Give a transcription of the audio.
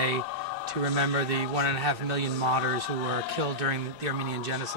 To remember the 1.5 million martyrs who were killed during the Armenian Genocide.